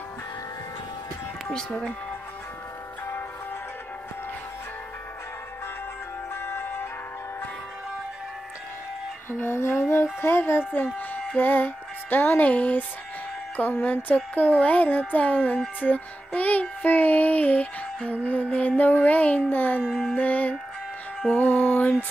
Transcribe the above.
I'm just smoking. Destinies come and took away the down until be free. In the rain and then warm.